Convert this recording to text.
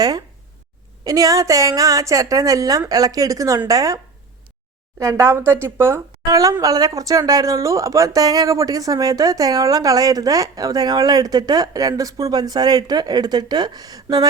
ഇനി ആ തേങ്ങ ആ ചിരട്ടയിൽ ഇളക്കിയെടുക്കുന്നുണ്ട്. രണ്ടാമത്തെ ടിപ്പ്, വെള്ളം വളരെ കുറച്ചേ ഉണ്ടായിരുന്നുള്ളൂ. അപ്പോൾ തേങ്ങയൊക്കെ പൊട്ടിക്കുന്ന സമയത്ത് തേങ്ങ വെള്ളം കളയരുത്. തേങ്ങ വെള്ളം എടുത്തിട്ട് 2 സ്പൂൺ പഞ്ചസാര ഇട്ട് എടുത്തിട്ട് നന്നായി.